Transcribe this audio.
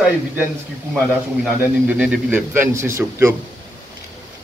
Evidence ki Kumadan Sawmynaden inn done depi le 26 oktob.